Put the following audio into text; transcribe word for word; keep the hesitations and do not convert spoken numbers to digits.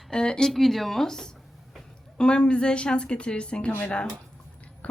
Ee, ilk videomuz. Umarım bize şans getirirsin kamera. İnşallah.